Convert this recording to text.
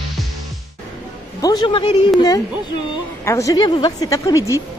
Bonjour Marilyn. Bonjour. Alors je viens vous voir cet après-midi.